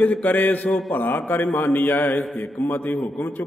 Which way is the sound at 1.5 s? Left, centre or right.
Left.